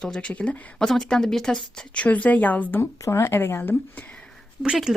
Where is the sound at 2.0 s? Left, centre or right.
Left.